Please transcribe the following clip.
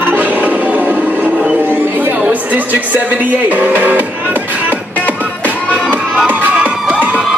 Hey yo, it's District 78.